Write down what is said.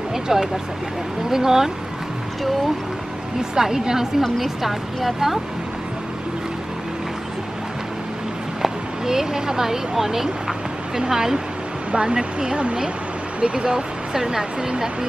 Enjoy कर सकते हैं। Moving on to the side जहाँ से हमने स्टार्ट किया था, ये है हमारी ऑनिंग, फिलहाल बांध रखी है हमने because of certain accident that we